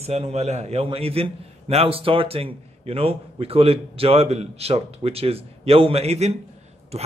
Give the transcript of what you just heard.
ما لها يومئذ. Now starting, you know, we call it جواب الشرط, which is يومئذ.